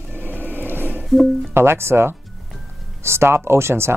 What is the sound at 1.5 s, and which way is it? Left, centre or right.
Speech, right.